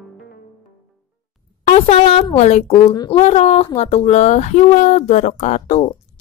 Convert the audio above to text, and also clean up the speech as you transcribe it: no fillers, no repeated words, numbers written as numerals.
Assalamualaikum warahmatullahi wabarakatuh.